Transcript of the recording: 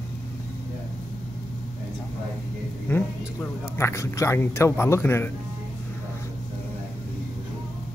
Hmm? It's clearly hot. I can tell by looking at it.